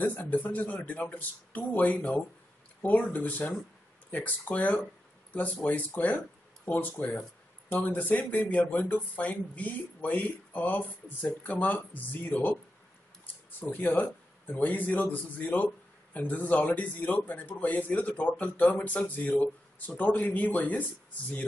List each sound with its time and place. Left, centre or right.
0.0 s speech: left
13.6 s speech: left